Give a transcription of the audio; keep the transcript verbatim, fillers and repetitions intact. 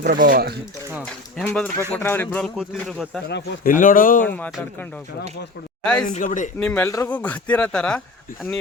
ಪ್ರಭಾವ. ಹಾಂ, ಎಂಬತ್ತು ರೂಪಾಯಿ ಕೊಟ್ರೆ ಅವ್ರು ಇಬ್ರು ಅಲ್ಲಿ ಕೂತಿದ್ರು ಗೊತ್ತಾ? ಇಲ್ಲಿ ನೋಡು. ಮಾತಾಡ್ಕೊಂಡು ಹೋಗ್ಬೋದು. ನಿಮ್ಮೆಲ್ರಿಗೂ ಗೊತ್ತಿರೋ ಥರ.